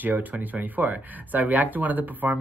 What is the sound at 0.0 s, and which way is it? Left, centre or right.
Speech, right.